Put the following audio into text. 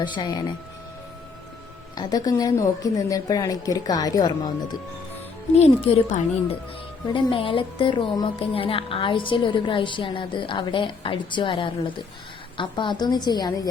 സന്തോഷമായേനെ. അതൊക്കെ ഇങ്ങനെ നോക്കി നിന്നപ്പോഴാണ് എനിക്കൊരു കാര്യം ഓർമ്മ വന്നത്. ഇനി എനിക്കൊരു പണിയുണ്ട്. ഇവിടെ മേലത്തെ റൂമൊക്കെ ഞാൻ ആഴ്ചയിൽ ഒരു പ്രാവശ്യമാണ് അത് അവിടെ അടിച്ചു വരാറുള്ളത്. അപ്പോൾ അതൊന്ന് ചെയ്യാമെന്ന്.